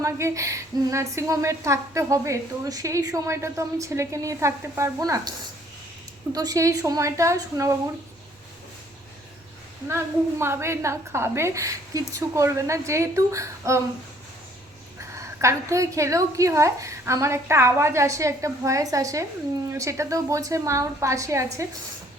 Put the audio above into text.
আমাকে নার্সিংহোমে থাকতে হবে, তো সেই সময়টা তো আমি ছেলেকে নিয়ে থাকতে পারবো না। তো সেই সময়টা সোনাবাবুর না ঘুমাবে না খাবে, কিচ্ছু করবে না। যেহেতু কারোর থেকে খেলেও কি হয়, আমার একটা আওয়াজ আসে, একটা ভয়েস আসে, সেটা তো বোঝে মা ওর পাশে আছে।